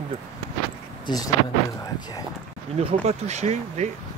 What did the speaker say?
18h22, ouais, ok. Il ne faut pas toucher les.